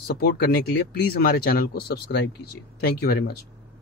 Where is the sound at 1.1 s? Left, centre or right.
Left.